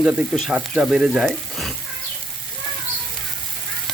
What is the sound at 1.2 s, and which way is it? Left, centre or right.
Speech, centre.